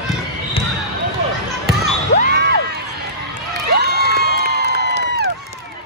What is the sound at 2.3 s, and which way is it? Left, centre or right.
Cheering, right.